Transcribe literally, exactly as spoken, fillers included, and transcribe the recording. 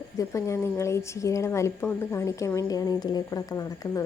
ഇതിപ്പോൾ ഞാൻ നിങ്ങളെ ഈ ചീരയുടെ വലിപ്പം ഒന്ന് കാണിക്കാൻ വേണ്ടിയാണ് ഇതിലേക്കൂടെയൊക്കെ നടക്കുന്നത്.